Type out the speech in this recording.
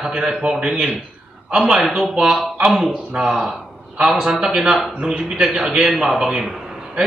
Thakin a i phawk dingin, amah in Topa a muhna hangsan takin ah nungzuipite kiang a gen mah bangin,